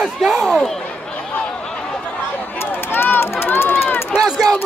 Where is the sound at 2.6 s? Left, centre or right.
Left.